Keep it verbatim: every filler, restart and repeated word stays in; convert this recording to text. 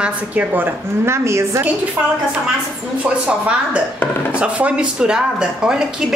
Massa aqui agora na mesa. Quem que fala que essa massa não foi sovada, só foi misturada? Olha que